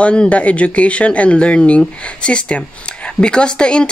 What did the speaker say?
On the education and learning system. Because the